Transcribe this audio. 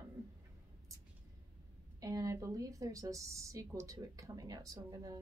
And I believe there's a sequel to it coming out, so I'm gonna